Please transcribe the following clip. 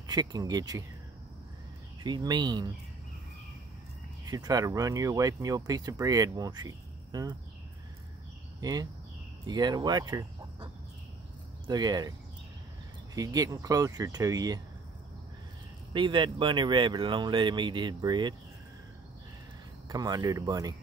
Chicken get you. She's mean. She'll try to run you away from your piece of bread, won't she? Huh? Yeah? You gotta watch her. Look at her. She's getting closer to you. Leave that bunny rabbit alone. Let him eat his bread. Come on, little bunny.